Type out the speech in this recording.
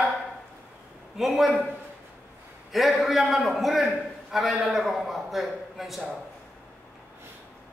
Mwomwen ehk riemeno mwurin arail ale rongamwahu, Ngehn Sarawi.